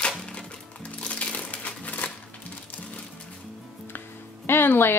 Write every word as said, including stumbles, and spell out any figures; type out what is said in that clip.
And lay